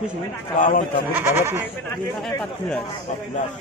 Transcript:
Calon bagus banget. Mintanya 14. 14.